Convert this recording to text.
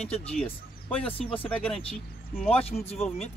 Dias, pois assim você vai garantir um ótimo desenvolvimento.